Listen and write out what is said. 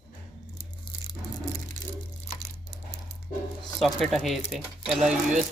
Socket आहे इथे, त्याला US.